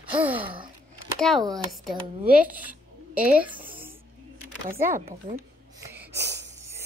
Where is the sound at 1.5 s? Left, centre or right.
Centre.